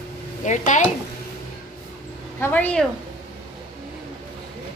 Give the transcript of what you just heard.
You're tired? How are you?